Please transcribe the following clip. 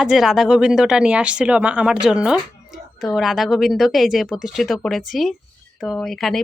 যে রাধা গোবিন্দটা নিয়ে আসছিল আমার জন্য, তো রাধা গোবিন্দকে এই যে প্রতিষ্ঠিত করেছি, তো এখানেই।